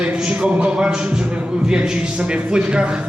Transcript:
Przykołkować, żeby wiercić sobie w płytkach.